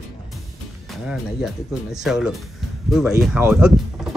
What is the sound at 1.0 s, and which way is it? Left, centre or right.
Speech, centre.